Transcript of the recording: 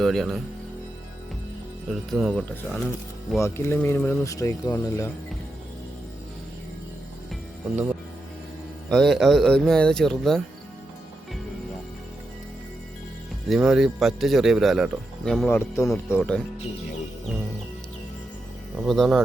പരിപാടിയാണ്. എടുത്ത് നോക്കട്ടെ. സാധനം ബാക്കിയുള്ള മീനുമേലൊന്നും സ്ട്രൈക്ക് കാണില്ല. ഒന്നും അത് അതിമേ ചെറുതാ. ഇതിമേ ഒരു പറ്റ ചെറിയ ബ്രാലാട്ടോ. നമ്മൾ അടുത്തൊന്ന് എടുത്തോട്ടെ. അപ്പോൾ ഇതാണ്.